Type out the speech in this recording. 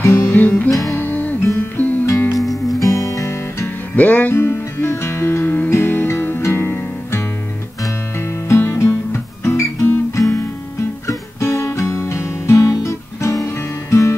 Benny, please, Benny, please.